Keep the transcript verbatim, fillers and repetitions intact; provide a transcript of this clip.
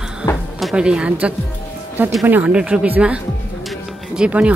तपाईँले यहाँ जति पनि हन्ड्रेड रुपिसमा जे पनि।